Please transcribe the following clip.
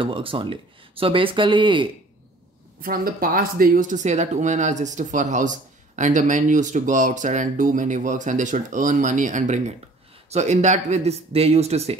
Works only. So basically, from the past they used to say that women are just for house and the men used to go outside and do many works and they should earn money and bring it. So in that way, this they used to say.